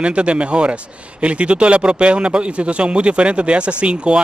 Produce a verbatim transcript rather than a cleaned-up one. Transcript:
De mejoras. El Instituto de la Propiedad es una institución muy diferente de hace cinco años.